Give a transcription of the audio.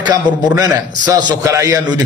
Markaan burburnana saasoo kale ayaanu.